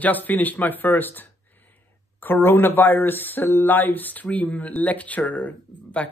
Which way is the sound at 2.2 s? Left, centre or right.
Left.